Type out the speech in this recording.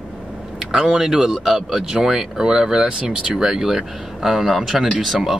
I don't want to do a joint or whatever. That seems too regular. I don't know. I'm trying to do a